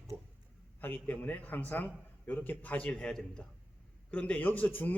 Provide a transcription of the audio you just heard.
있고 하기 때문에 항상 이렇게 파지를 해야 됩니다. 그런데 여기서 중요한